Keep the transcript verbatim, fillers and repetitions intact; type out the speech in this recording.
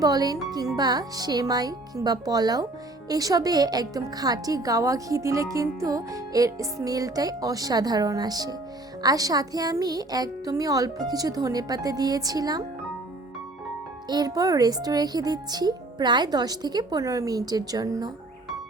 বলেন কিংবা সেমাই কিংবা পোলাও, এসবে একদম খাঁটি গাওয়া ঘি দিলে কিন্তু এর স্মেলটাই অসাধারণ আসে। আর সাথে আমি একদমই অল্প কিছু ধনেপাতা দিয়েছিলাম। এরপর রেস্টে রেখে দিচ্ছি প্রায় দশ থেকে পনেরো মিনিটের জন্য।